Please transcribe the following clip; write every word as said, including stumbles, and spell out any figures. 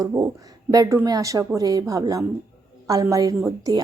করব। বেডরুমে আসার পরে ভাবলাম আলমারির মধ্যে।